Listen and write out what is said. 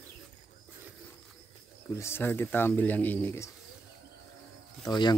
Gulsa kita ambil yang ini guys, atau yang